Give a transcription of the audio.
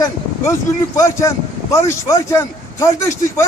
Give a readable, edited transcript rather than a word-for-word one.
Özgürlük varken, barış varken, kardeşlik varken.